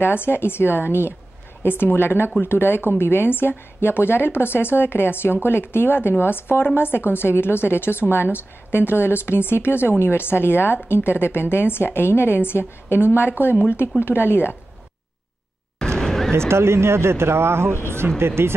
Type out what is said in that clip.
Y ciudadanía, estimular una cultura de convivencia y apoyar el proceso de creación colectiva de nuevas formas de concebir los derechos humanos dentro de los principios de universalidad, interdependencia e inherencia en un marco de multiculturalidad. Estas líneas de trabajo sintetizan